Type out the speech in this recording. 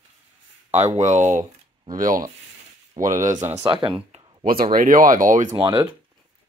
I will reveal what it is in a second, was a radio I've always wanted.